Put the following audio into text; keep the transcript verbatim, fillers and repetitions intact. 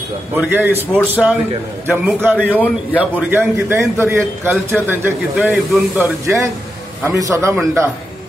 भुरगे स्पोर्ट्सान जे मुखार येवन ह्या भुरग्यांक कितेंय तरी एक कल्चर तेंचे कितेंय हितून तर जें आमी सदां म्हणटा.